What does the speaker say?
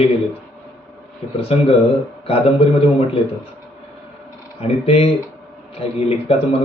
गेलेत. ते प्रसंग कादंबरीमध्ये उमटले येतात आणि ते काय की लेखकाचं मन.